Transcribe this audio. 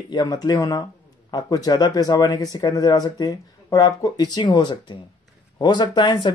या मतली होना, आपको ज़्यादा पेशाब आने की शिकायत नजर आ सकती है और आपको इचिंग हो सकती है। हो सकता है इन सभी।